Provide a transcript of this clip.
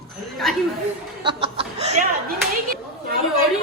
야, 니네 애기.